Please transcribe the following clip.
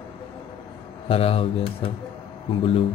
हरा हो गया सब, ब्लू।